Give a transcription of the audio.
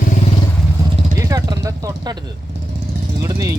ഈ ഷട്ടറിന്റെ തൊട്ടടുത്ത് ഇങ്ങോട്ട് നീങ്ങി.